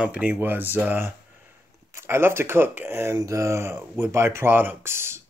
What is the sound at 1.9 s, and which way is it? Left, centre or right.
Speech, right.